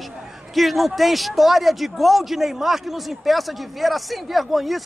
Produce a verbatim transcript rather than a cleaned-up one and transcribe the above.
Que não tem história de gol de Neymar que nos impeça de ver a sem vergonhice.